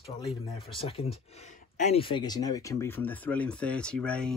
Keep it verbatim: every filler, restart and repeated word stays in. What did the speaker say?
I'll leave him there for a second. Any figures, you know, it can be from the Thrilling thirty range.